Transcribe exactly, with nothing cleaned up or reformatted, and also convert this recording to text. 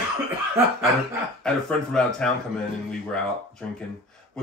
I had a, I had a friend from out of town come in, and we were out drinking.